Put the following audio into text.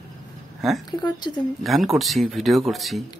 হ্যাঁ, কি করছো তুমি? গান করছি, ভিডিও করছি।